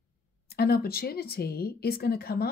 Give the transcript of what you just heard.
An opportunity is going to come